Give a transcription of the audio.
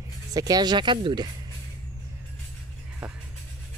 Isso aqui é a jaca dura.